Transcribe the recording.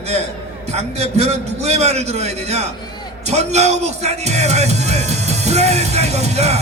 네, 당대표는 누구의 말을 들어야 되냐? 전광훈 목사님의 말씀을 들어야 된다 이겁니다.